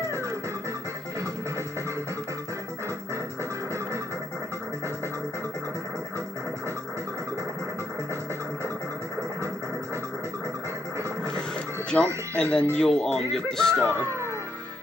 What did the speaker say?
Jump, and then you'll get the star.